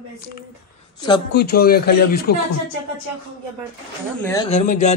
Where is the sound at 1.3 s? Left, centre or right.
Left.